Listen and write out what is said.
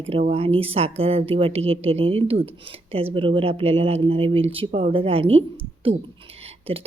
रवा आणि साखर अर्धी वाटी घेतलेली आणि दूध. त्याचबरोबर आपल्याला लागणार आहे वेलची पावडर आणि तूप. तर.